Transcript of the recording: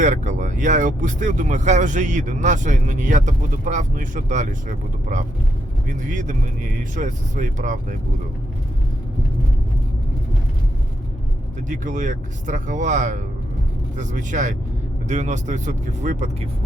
Зеркало. Я його пустив, думаю, хай вже їде. Нащо він мені, я то буду прав, ну і що далі, що я буду прав? Він їде мені, і що я зі своєю правдою буду? Тоді, коли як страхова, зазвичай в 90% випадків.